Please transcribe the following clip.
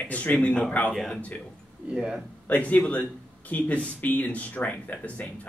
Extremely more powerful than 2. Yeah. Like, he's able to keep his speed and strength at the same time.